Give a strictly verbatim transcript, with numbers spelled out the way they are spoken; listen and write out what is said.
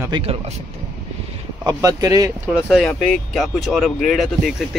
यहाँ पे करवा सकते हैं। अब बात करें थोड़ा सा यहाँ पे क्या कुछ और अपग्रेड है, तो देख सकते हैं।